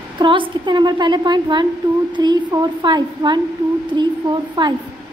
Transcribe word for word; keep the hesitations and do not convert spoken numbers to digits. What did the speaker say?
Cross कितने number पहले point, one two three four five, one two three four five.